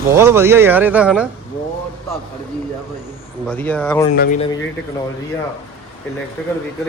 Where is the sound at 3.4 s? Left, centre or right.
Centre.